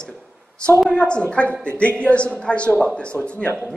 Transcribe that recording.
けど、そういうやつに限って溺愛する対象があって、そいつにはこう。